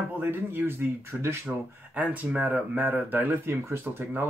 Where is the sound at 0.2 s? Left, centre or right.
Right.